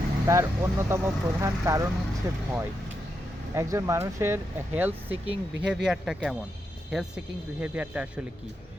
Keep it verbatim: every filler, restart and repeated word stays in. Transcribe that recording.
তার অন্যতম প্রধান কারণ হচ্ছে ভয়। একজন মানুষের হেলথ সিকিং বিহেভিয়ারটা কেমন, হেলথ সিকিং বিহেভিয়ারটা আসলে কি?